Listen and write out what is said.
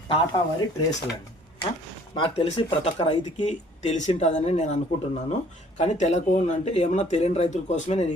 టాటా వారి ట్రేసల్ అండి. నాకు తెలిసి ప్రతి ఒక్క రైతుకి తెలిసి ఉంటుందని నేను అనుకుంటున్నాను. కానీ తెలకోని అంటే ఏమన్నా తెలియని రైతుల కోసమే నేను.